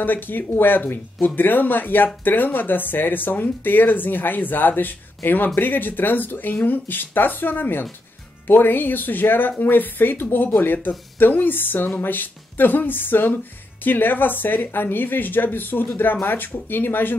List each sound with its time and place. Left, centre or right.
0.0 s speech: left